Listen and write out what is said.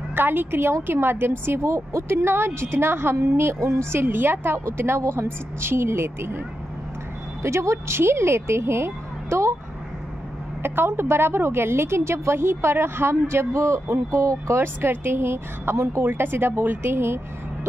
काली क्रियाओं के माध्यम से वो उतना जितना हमने उनसे लिया था उतना वो हमसे छीन लेते हैं। तो जब वो छीन लेते हैं तो अकाउंट बराबर हो गया। लेकिन जब वहीं पर हम जब उनको कर्स करते हैं, हम उनको उल्टा सीधा बोलते हैं, तो।